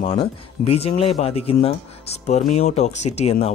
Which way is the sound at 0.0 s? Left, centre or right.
Centre.